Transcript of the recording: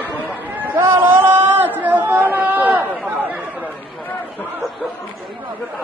下楼了，解放了。